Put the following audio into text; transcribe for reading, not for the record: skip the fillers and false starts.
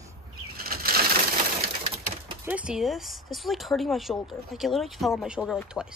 You guys see this? This was like hurting my shoulder. Like it literally fell on my shoulder like twice.